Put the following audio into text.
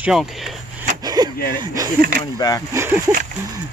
Junk. You get it. Get your money back.